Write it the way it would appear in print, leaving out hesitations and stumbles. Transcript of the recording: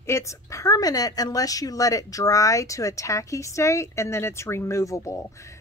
It's permanent unless you let it dry to a tacky state, and then it's removable.